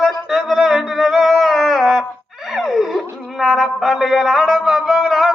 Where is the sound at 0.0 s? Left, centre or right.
Centre.